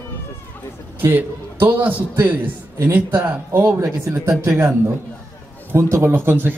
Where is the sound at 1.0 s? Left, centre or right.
Right.